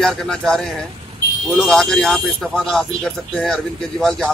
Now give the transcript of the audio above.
करना चाह रहे हैं, वो लोग आकर यहाँ पे इस्तीफा हासिल कर सकते हैं। अरविंद केजरीवाल के।